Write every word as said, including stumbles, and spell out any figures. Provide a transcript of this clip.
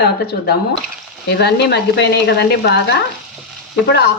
తర్వాత చూద్దాము. ఇవన్నీ మగ్గిపోయినాయి కదండి బాగా. ఇప్పుడు.